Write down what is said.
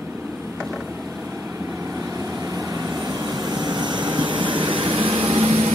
(no speech)